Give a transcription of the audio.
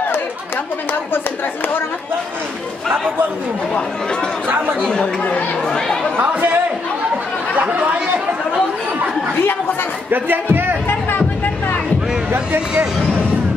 Jangan kau mengganggu konsentrasinya orang, ah. Apa ganggu? Sama ji. Awas, eh. Dia mau konsentrasi. Gantian ke. Bentar, Pak, bentar, Pak. Gantian ke.